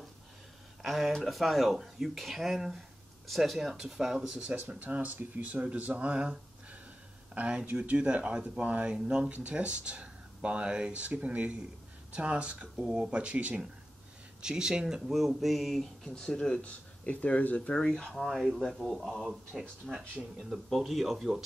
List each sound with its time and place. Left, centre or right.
0.8 s speech: centre
4.5 s speech: right
14.4 s speech: centre; by 17.7 s left
17.7 s speech: centre
18.2 s speech: centre
19.9 s speech: centre
20.4 s speech: centre